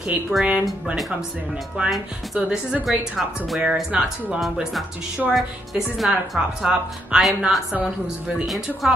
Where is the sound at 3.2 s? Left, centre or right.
Centre.